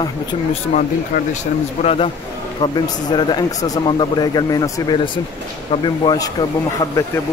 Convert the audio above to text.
Bütün Müslüman din kardeşlerimiz burada. Rabbim sizlere de en kısa zamanda buraya gelmeyi nasip eylesin. Rabbim bu aşkı, bu muhabbeti, bu